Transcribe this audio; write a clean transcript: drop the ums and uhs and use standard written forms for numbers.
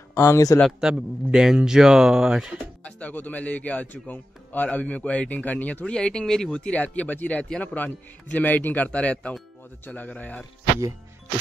आगे से लगता है डेंजर। आज तक को तो मैं लेके आ चुका हूँ और अभी मेरे को एडिटिंग करनी है। थोड़ी एडिटिंग मेरी होती रहती है, बची रहती है ना पुरानी, इसलिए मैं एडिटिंग करता रहता हूँ। बहुत अच्छा लग रहा है यार ये।